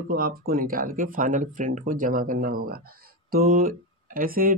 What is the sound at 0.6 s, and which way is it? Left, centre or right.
Speech, right.